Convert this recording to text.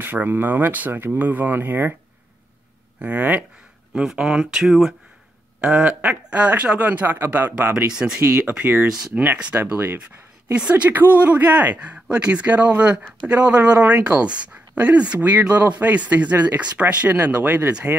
For a moment so I can move on here. Alright, move on to... Actually, I'll go ahead and talk about Babidi since he appears next, I believe. He's such a cool little guy. Look, he's got all the... Look at all the little wrinkles. Look at his weird little face, his expression and the way that his